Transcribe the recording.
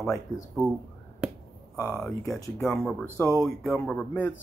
I like this boot. You got your gum rubber sole, your gum rubber mitts.